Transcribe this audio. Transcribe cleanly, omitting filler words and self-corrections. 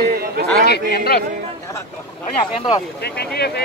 Sedikit, endorse. Banyak endorse.